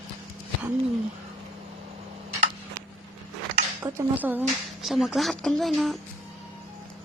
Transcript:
ครั้งหนึ่ง ก็จะมาสอนสมัครรหัสกันด้วยนะ